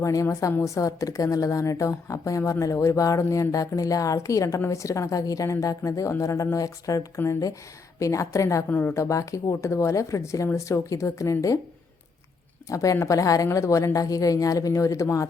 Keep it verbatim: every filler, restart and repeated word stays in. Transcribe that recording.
പണി നമ്മൾ സമൂസ വറുത്തെടുക്കുക എന്നുള്ളതാണ് കേട്ടോ. അപ്പോൾ ഞാൻ പറഞ്ഞല്ലോ, ഒരുപാടൊന്നും ഞാൻ ഉണ്ടാക്കണില്ല. ആൾക്ക് ഈ രണ്ടെണ്ണം വെച്ചിട്ട് കണക്കാക്കിയിട്ടാണ് ഉണ്ടാക്കുന്നത്. ഒന്നോ രണ്ടെണ്ണം എക്സ്ട്രാ എടുക്കുന്നുണ്ട്. പിന്നെ അത്രേ ഉണ്ടാക്കണുള്ളൂ കേട്ടോ. ബാക്കി കൂട്ടതുപോലെ ഫ്രിഡ്ജിൽ നമ്മൾ സ്റ്റോക്ക് ചെയ്ത് വെക്കുന്നുണ്ട്. അപ്പോൾ എണ്ണ പലഹാരങ്ങൾ ഇതുപോലെ ഉണ്ടാക്കി കഴിഞ്ഞാൽ പിന്നെ ഒരു ഇത് മാത്രം.